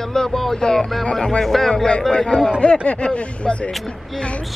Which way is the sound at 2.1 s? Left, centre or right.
Left.